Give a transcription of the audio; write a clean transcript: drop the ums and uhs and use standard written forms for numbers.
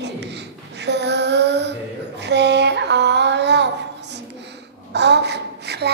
There are lots of.